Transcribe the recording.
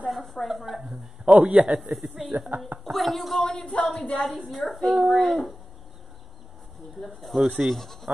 Been a favorite. Oh, yes. Favorite. When you go and you tell me Daddy's your favorite. Lucy.